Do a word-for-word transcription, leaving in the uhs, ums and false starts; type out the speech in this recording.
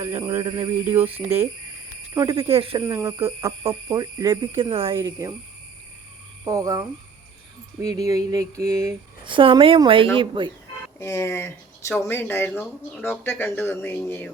ഞങ്ങളിടുന്ന വീഡിയോസിൻ്റെ നോട്ടിഫിക്കേഷൻ നിങ്ങൾക്ക് അപ്പപ്പോൾ ലഭിക്കുന്നതായിരിക്കും. പോകാം വീഡിയോയിലേക്ക്. സമയം വൈകിപ്പോയി. ചുമയുണ്ടായിരുന്നു. ഡോക്ടറെ കണ്ടു വന്നു കഴിഞ്ഞ്.